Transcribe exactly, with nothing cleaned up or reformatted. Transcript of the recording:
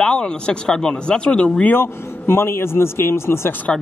On the six card bonus. That's where the real money is in this game, is in the six card.